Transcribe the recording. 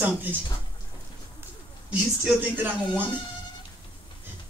Something. Do you still think that I'm a woman?